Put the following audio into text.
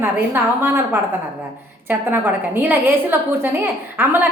ఎన్నో అవమానాలు పడుతున్నారా చెత్తన కొడక. నీలా ఏసీలో కూర్చొని అమ్మల.